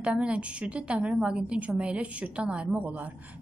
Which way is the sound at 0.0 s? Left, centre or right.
Centre.